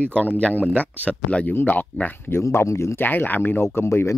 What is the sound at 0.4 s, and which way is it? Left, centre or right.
Speech, left.